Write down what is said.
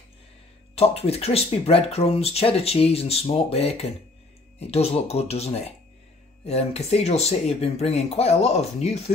Topped with crispy breadcrumbs, cheddar cheese and smoked bacon. It does look good, doesn't it? Cathedral City have been bringing quite a lot of new food.